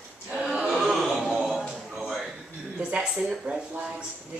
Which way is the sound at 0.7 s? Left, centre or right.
Centre.